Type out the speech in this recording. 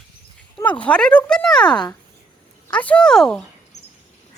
তোমার ঘরে ঢুকবে না? আসো।